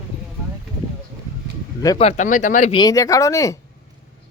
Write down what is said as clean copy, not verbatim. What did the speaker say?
લે, પણ તમે તમારી ભીંસ દેખાડો ને.